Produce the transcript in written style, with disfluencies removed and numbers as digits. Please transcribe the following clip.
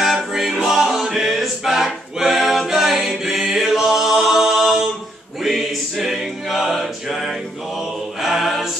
Everyone is back where they belong. We sing a jangle as